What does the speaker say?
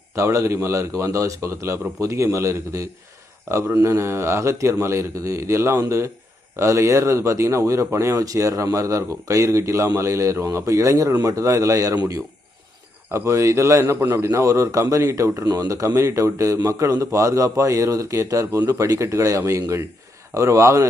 தவளகிரி மலை இருக்குது வந்தவாசி பக்கத்தில். அப்புறம் பொதிகை மலை இருக்குது. அப்புறம் என்னென்ன அகத்தியர் மலை இருக்குது. இது எல்லாம் வந்து அதில் ஏறுறது பார்த்திங்கன்னா உயிரை பணையம் வச்சு ஏறுற மாதிரி தான் இருக்கும். கயிறு கட்டிலாம் மலையில் ஏறுவாங்க. அப்போ இளைஞர்கள் மட்டும்தான் இதெல்லாம் ஏற முடியும். அப்போ இதெல்லாம் என்ன பண்ணும் அப்படின்னா ஒரு ஒரு கம்பெனிக்கிட்ட விட்டுறணும். அந்த கம்பெனிக்கிட்ட விட்டு மக்கள் வந்து பாதுகாப்பாக ஏறுவதற்கு ஏற்றாற் போன்று படிக்கட்டுகளை அமையுங்கள். அப்புறம் வாகன.